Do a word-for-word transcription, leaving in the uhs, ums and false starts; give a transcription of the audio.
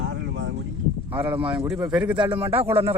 ஆறு மாதம் கூடி. ஆறு மாதம் கூடி. இப்போ பெருக்கு தள்ளுமாட்டா குளம்.